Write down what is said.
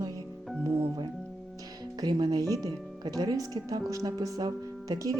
Мови. Крім Енеїди, Котляревський також написав такі